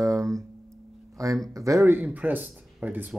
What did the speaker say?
I'm very impressed by this